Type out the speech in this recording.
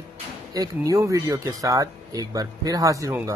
एक new video के साथ एक बार फिर हाजिर होऊंगा।